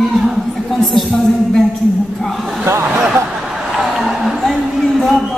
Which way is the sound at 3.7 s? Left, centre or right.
Centre.